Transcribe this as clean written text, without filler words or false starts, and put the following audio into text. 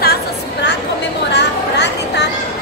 Taças pra comemorar, pra gritar.